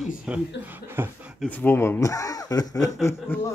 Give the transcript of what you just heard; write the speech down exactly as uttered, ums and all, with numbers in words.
It's woman.